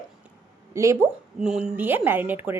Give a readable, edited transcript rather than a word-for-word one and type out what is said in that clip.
লেবু, নুন দিয়ে ম্যারিনেট করে।